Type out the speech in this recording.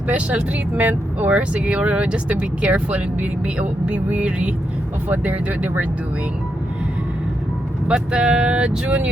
Special treatment or siguro just to be careful and be weary of what they were doing. But June,